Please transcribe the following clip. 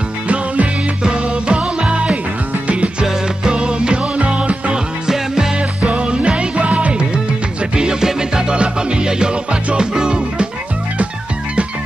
Non li trovo mai. Di certo mio nonno si è messo nei guai. Se piglio chi ha inventato la famiglia io lo faccio blu.